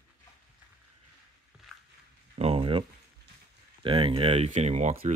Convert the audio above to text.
Oh, yep. Dang, yeah, you can't even walk through.